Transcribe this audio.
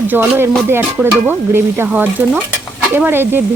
জলও এর মধ্যে অ্যাড করে দেবো গ্রেভিটা হওয়ার জন্য। এবারে যে